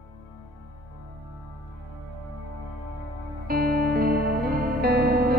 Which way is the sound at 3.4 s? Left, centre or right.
Right.